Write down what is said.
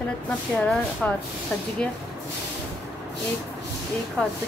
इतना प्यारा हार सज गया। एक एक हाथ।